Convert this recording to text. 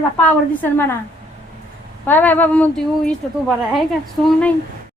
Power दिसन म्हणा. Bye bye बाबा म्हणतोय, इथं उभा आहे का सोंग नाही.